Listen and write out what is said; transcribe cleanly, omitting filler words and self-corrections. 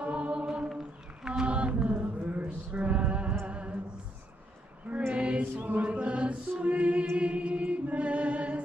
On the first grass, praise for the sweetness.